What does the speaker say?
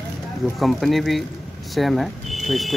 जो कंपनी भी सेम है, तो इसको।